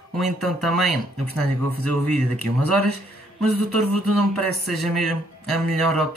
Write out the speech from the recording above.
Ou então também o personagem que eu vou fazer o vídeo daqui a umas horas. Mas o Dr. Voodoo não me parece que seja mesmo a melhor opção.